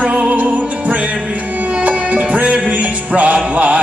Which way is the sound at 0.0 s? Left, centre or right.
Right.